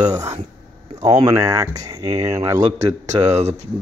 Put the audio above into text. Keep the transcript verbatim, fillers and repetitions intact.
The almanac and I looked at uh, the,